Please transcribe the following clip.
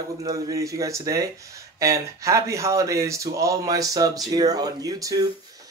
With another video for you guys today, and happy holidays to all my subs here on YouTube.